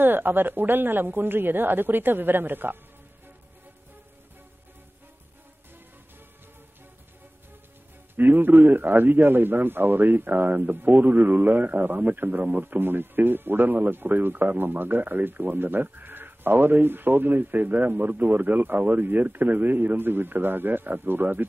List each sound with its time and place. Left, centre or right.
0.0 s speech: right
8.2 s a man's voice: right